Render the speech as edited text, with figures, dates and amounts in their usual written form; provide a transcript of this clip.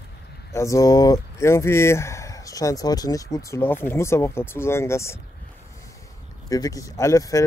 Also irgendwie scheint es heute nicht gut zu laufen. Ich muss aber auch dazu sagen, dass wir wirklich alle Felder